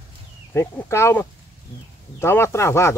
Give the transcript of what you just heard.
Vem com calma, dá uma travada.